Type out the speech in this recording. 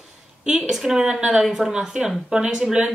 Y es que no me dan nada de información, pone simplemente